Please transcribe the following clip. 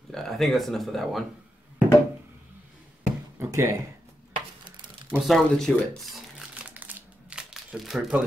I think that's enough of that one. Okay. We'll start with the Chewits. Should probably